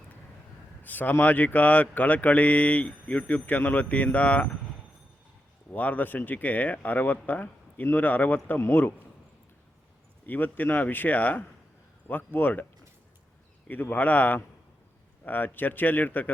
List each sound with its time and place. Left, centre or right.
0.8 s a sound: left
1.2 s speech: left
5.7 s speech: left
10.2 s speech: left
13.7 s speech: left